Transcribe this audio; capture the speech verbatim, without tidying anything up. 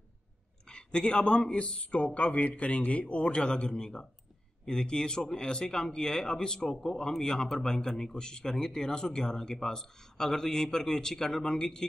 देखिए अब हम इस स्टॉक का वेट करेंगे और ज़्यादा गिरने का। ये देखिए इस स्टॉक ने ऐसे काम किया है। अब इस स्टॉक को हम यहाँ पर बाइंग करने की कोशिश करेंगे तेरह सौ ग्यारह के पास। अगर तो यहीं पर कोई अच्छी कैंडल बन गई ठीक।